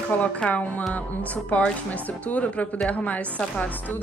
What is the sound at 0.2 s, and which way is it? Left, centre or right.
A woman's voice, left.